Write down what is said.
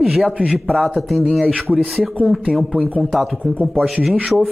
Objetos de prata tendem a escurecer com o tempo em contato com compostos de enxofre.